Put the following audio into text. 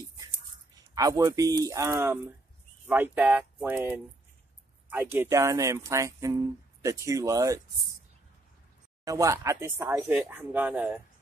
I will be right back when I get done and planting the tulips. You know what? I decided I'm gonna